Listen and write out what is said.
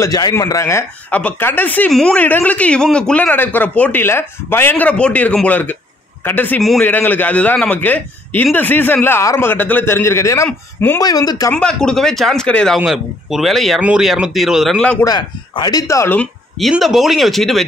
Join பண்ணுறாங்க. அப்போ கடைசி 3 இடங்களுக்கு இவங்களுக்குள்ளே நடக்கிற போட்டியில் பயங்கர போட்டி இருக்கும் போல இருக்குது. கடைசி 3 இடங்களுக்கு அதுதான் நமக்கு இந்த சீசனில் ஆரம்ப கட்டத்தில் தெரிஞ்சிருக்கிறது. ஏன்னா மும்பை வந்து கம்பேக் கொடுக்கவே சான்ஸ் கிடையாது. அவங்க ஒருவேளை 200 220 ரன்லாம் கூட அடித்தாலும் இந்த பவுலிங்கை வச்சுக்கிட்டு.